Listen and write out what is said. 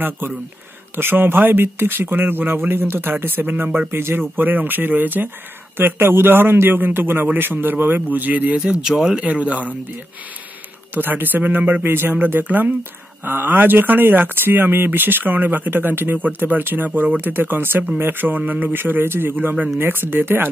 করুন। তো সমবায় ভিত্তিক শিকনের গুণাবলী কিন্তু 37 নাম্বার পেজের উপরের অংশেই রয়েছে। তো একটা উদাহরণ দিয়েও কিন্তু গুণাবলী সুন্দরভাবে বুঝিয়ে দিয়েছে, জল এর উদাহরণ দিয়ে। তো 37 নাম্বার পেজে আমরা দেখলাম। আজ এখানেই রাখছি, আমি বিশেষ কারণে বাকিটা কন্টিনিউ করতে পারছি না। পরবর্তীতে কনসেপ্ট ম্যাপ সহ অন্যান্য বিষয় রয়েছে যেগুলো আমরা নেক্সট ডেতে।